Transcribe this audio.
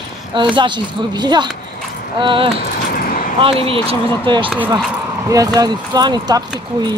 Začinskog bilja. Ali vidjet ćemo, za to još treba i razraditi plan i taktiku.